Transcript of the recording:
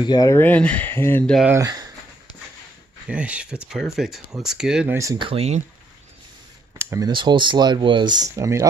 We got her in, and yeah, she fits perfect. Looks good, nice and clean. I mean, this whole sled was, I mean,